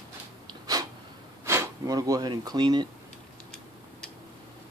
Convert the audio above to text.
You want to go ahead and clean it.